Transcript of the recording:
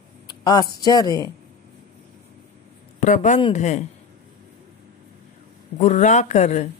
आश्चर्य, प्रबंध, गुर्राकर।